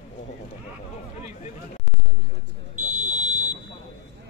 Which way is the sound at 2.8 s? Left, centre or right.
Right.